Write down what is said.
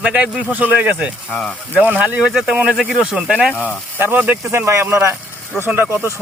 জায়গায় দুই ফসল হয়ে গেছে। হ্যাঁ। যেমন হালি হয়েছে তেমন হয়েছে কি রসুন, তাই না? হ্যাঁ। তারপর দেখতেছেন ভাই আপনারা রসুনটা কত।